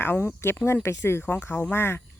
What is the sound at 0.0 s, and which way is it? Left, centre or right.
Speech, left.